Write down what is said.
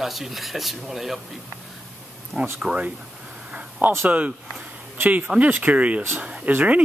I naturally want to help people. That's great. Also, Chief, I'm just curious, is there any